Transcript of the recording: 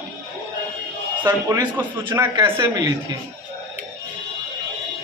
Sir, police को सूचना कैसे मिली थी?